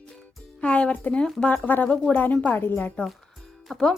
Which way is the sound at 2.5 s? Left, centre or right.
Left.